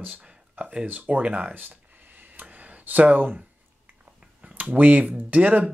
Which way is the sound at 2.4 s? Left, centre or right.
Right.